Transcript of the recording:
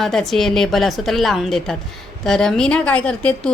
त्याचे लेबल असतो त्याला लावून देतात. तर मी ना काय करते, तूर.